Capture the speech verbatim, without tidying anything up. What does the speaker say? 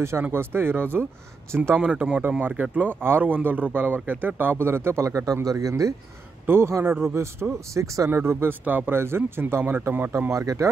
విషయానికి వస్తే ఈరోజు చింతామణి టమోటా మార్కెట్లో ఆరు వందల రూపాయల వరకు అయితే టాప్ ధర అయితే పలకటం జరిగింది. Two hundred rupees to six hundred rupees top price in Chintamani tomato market.